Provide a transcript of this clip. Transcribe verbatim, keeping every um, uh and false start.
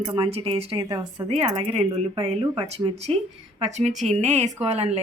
ఇంకా మంచి టేస్ట్ అయితే వస్తుంది. అలాగే రెండు ఉల్లిపాయలు, పచ్చిమిర్చి పచ్చిమిర్చి ఇన్నే వేసుకోవాలని.